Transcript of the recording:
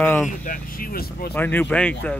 My new bank that